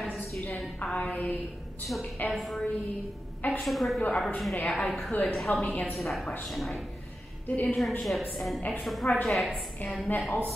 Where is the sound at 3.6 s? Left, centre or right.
Centre.